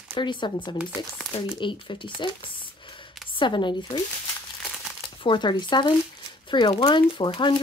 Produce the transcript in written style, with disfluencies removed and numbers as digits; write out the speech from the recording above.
37.76, 38.56, 7.93, 4.37, 301, 400.